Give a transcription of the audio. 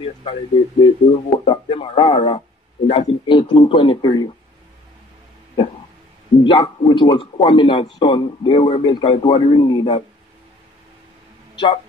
Basically the revolt of Demerara, and that's in 1823. Jack, which was Kwamina's son, they were basically two of the ringleaders. Jack